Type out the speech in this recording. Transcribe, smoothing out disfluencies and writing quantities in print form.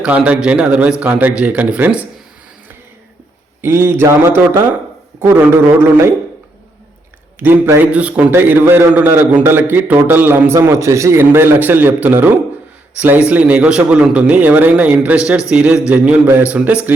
Contact చేయండి, otherwise contact చేయకండి friends. ఈ జామ తోటకు రెండు రోడ్లు ఉన్నాయి. దీని ప్రైస్ చూసుకుంటే 22.5 గుంటలకి టోటల్ లంసం వచ్చేసి 80 లక్షలు చెప్తున్నారు. స్లైట్లీ నెగోషియబుల్ ఉంటుంది. ఎవరైనా interested, serious, genuine buyers ఉంటే స్క్రీన్